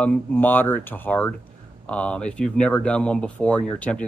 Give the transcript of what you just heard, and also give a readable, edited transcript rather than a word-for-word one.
Moderate to hard. If you've never done one before and you're attempting